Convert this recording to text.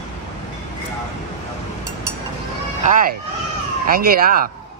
Ê, ăn gì đó?